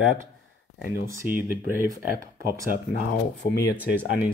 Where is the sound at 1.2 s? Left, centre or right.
Centre.